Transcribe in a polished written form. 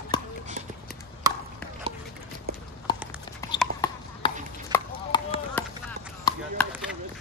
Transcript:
You got it.